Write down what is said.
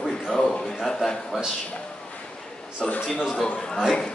Here we go. We got that question. So Latinos go, Mike.